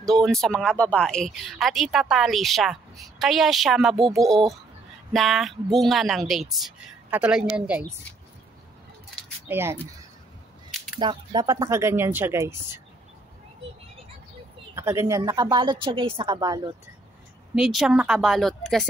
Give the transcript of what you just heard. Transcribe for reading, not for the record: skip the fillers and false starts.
Doon sa mga babae at itatali siya. Kaya siya mabubuo na bunga ng dates. Katulad niyan, guys. Ayan. Dapat nakaganyan siya, guys. Nakaganyan. Nakabalot siya, guys. Nakabalot. Need siyang nakabalot kasi.